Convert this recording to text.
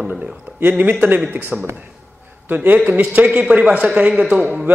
नहीं होता। ये निमित्त नैमित्तिक संबंध है। तो एक निश्चय की परिभाषा कहेंगे तो